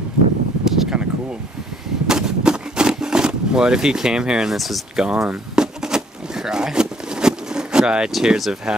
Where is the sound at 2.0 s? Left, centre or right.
Centre.